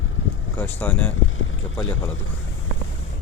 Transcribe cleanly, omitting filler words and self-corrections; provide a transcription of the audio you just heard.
Birkaç tane kefal yakaladık.